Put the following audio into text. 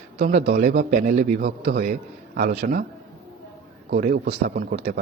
তোমরা দলে বা প্যানেলে বিভক্ত হয়ে আলোচনা করে উপস্থাপন করতে পারো।